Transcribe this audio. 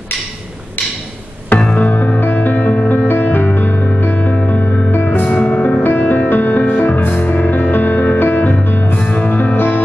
(no speech)